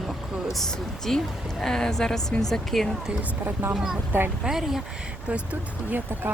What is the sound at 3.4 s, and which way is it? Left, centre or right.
Speech, right.